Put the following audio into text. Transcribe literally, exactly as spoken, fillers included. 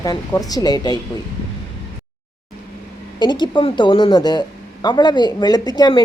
കുറച്ച് ലേറ്റായിപ്പോയി. എനിക്കിപ്പം തോന്നുന്നത് അവളെ വെളുപ്പിക്കാൻ വേണ്ടി.